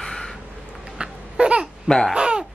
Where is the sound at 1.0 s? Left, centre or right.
Right.